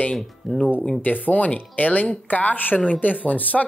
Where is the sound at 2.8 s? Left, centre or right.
Left.